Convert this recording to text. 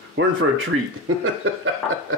We're in for a treat.